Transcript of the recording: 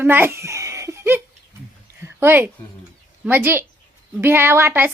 नाही होय, म्हणजे भ्या वाटाय.